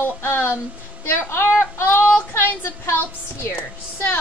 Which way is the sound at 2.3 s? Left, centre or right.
Left.